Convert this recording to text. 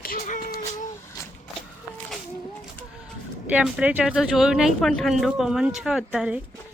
Temperature તો જોયું નહીં, પણ ઠંડો પવન છે અત્યારે.